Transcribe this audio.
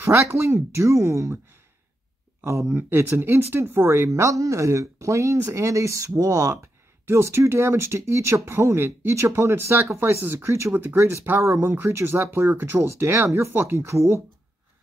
Crackling Doom. It's an instant for a mountain, a plains, and a swamp. Deals 2 damage to each opponent. Each opponent sacrifices a creature with the greatest power among creatures that player controls. Damn, you're fucking cool.